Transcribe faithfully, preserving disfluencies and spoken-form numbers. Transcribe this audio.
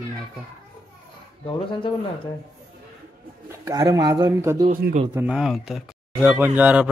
आता. गौरव पण राहत आहे. अरे, माझा मी कधीपासून करतो ना होता. आपण जा.